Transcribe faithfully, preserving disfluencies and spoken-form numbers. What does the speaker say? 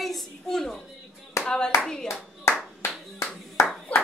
Seis uno a Valdivia.